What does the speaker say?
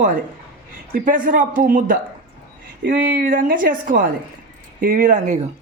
ఈ పెసరపప్పు ముద్ద ఈ విధంగా చేసుకోవాలి. ఈ విధంగా ఇగో.